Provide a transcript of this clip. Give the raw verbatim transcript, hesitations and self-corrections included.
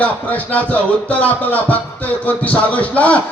या प्रश्नाचं उत्तर आपल्याला फक्त एकोणतीस ऑगस्टला.